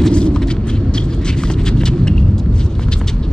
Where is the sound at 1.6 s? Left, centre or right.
Left.